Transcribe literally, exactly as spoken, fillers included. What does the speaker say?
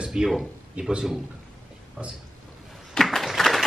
Співом і поцілунками. Спасибі.